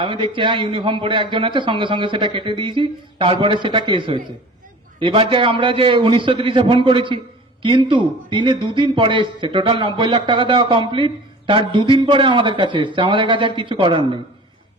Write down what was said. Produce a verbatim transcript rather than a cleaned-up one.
আমি দেখছি হ্যাঁ, ইউনিফর্ম পরে একজন আছে, সঙ্গে সঙ্গে সেটা কেটে দিয়েছি, তারপরে সেটা কেস হয়েছে। এবার যে আমরা যে উনিশশো তিরিশে ফোন করেছি, কিন্তু তিনি দুদিন পরে এসছে। টোটাল নব্বই লাখ টাকা দেওয়া কমপ্লিট, তার দুদিন পরে আমাদের কাছে এসছে। আমাদের কাছে আর কিছু করার নেই।